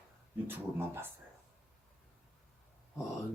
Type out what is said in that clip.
유튜브만 봤어요. 아,